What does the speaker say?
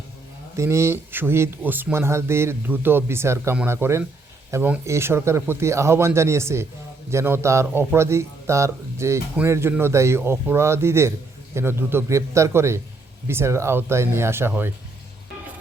তিনি শহীদ ওসমান হাদির দ্রুত বিচার কামনা করেন এবং এই সরকারের প্রতি আহ্বান জানিয়েছে যেন তার যে খুনের জন্য দায়ী অপরাধীদের যেন দ্রুত গ্রেপ্তার করে বিচারের আওতায় নিয়ে আসা হয়।